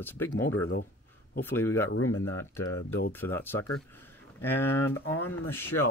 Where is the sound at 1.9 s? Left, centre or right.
Left.